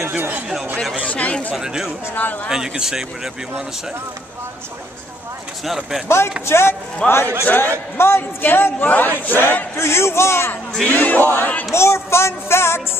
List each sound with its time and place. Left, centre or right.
1.0 s speech: left
1.5 s speech: centre
6.0 s music: left
7.0 s speech: centre
7.4 s speech: left
8.0 s music: left
8.4 s a man's voice: left
8.7 s speech: left
9.8 s music: left
10.9 s speech: left
11.7 s music: left